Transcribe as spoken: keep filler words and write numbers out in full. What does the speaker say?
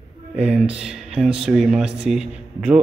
And hence we must draw.